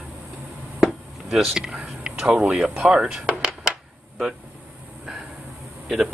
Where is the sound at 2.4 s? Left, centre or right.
Centre.